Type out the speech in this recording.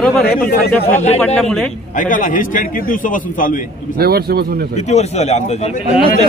बरोबर आहे, पण सध्या खड्डे पडल्यामुळे. ऐका ना, हे स्टँड किती दिवसापासून चालू आहे? तुम्ही लय वर्षापासून आहे साहेब. किती वर्ष झाले अंदाजे?